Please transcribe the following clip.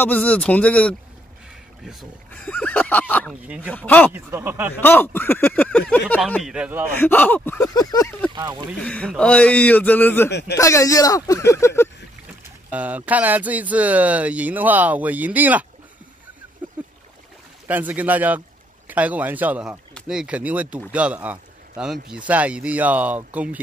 要不是从这个，别说，想赢就好，知道吗？好，我是帮你的，知道吧？好，啊，我们一起奋斗。哎呦，真的是太感谢了。看来这一次赢的话，我赢定了。但是跟大家开个玩笑的哈，那肯定会堵掉的啊。咱们比赛一定要公平。